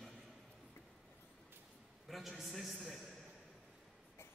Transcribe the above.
Braćo i sestre,